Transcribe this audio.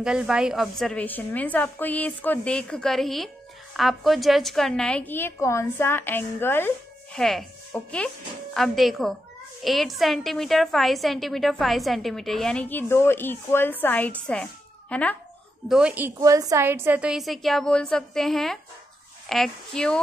Angle by observation means आपको ये इसको देख कर ही आपको जज करना है कि ये कौन सा एंगल है। ओके, अब देखो 8 centimetre, 5 centimetre, 5 centimetre, यानी कि दो इक्वल साइड्स है, है ना, दो इक्वल साइड्स है, तो इसे क्या बोल सकते हैं,